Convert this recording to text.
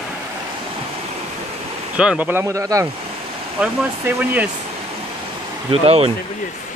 Sean, berapa lama tak datang? Almost 7 years. 7 tahun. 7 years.